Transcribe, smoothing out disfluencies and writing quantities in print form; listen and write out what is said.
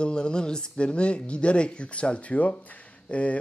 Yangınlarının risklerini giderek yükseltiyor.